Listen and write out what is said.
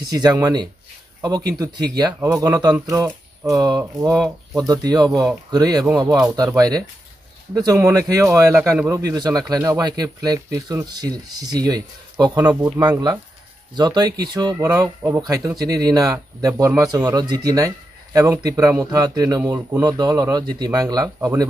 Sichijakmani obo kintu thik ya, obo gonotontro o poddoti obo kwrwi ebong obo aotar baire. Kintu chwng mone khaio o elakani borok bibechona khlainai obo hai khe flag festoon sichiwi kokhono vote manglak. Jotoi kichu borok obo khaitong chini Rina Debbarma chwng oro jitinai ebong Tipra Motha, Trinamool kuno dol oro jiti manglak. Oboni.